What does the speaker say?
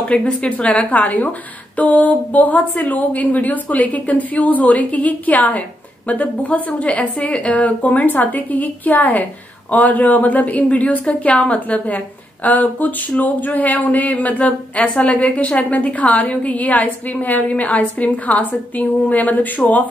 Chocolate biscuits वगैरह खा रही हूँ। तो बहुत से लोग इन वीडियोस को लेके कंफ्यूज हो रहे हैं कि ये क्या है। मतलब बहुत से मुझे ऐसे कमेंट्स आते हैं कि ये क्या है और मतलब इन वीडियोस का क्या मतलब है। कुछ लोग जो है उन्हें मतलब ऐसा लग रहा है कि शायद मैं दिखा रही हूँ कि ये आइसक्रीम है और ये मैं आइसक्रीम खा सकती हूँ, मैं मतलब शो ऑफ।